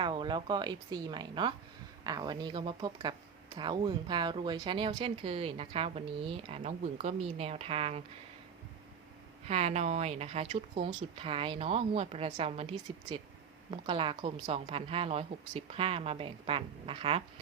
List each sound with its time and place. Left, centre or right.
0.0 s speech: centre
9.5 s speech: right